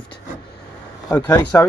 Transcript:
Okay, so